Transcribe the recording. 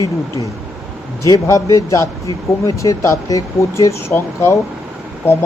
রুটে যেভাবে যাত্রী কমেছে তাতে কোচের সংখ্যাও কমা।